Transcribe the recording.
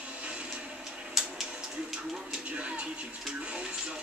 You have corrupted Jedi teachings for your own self.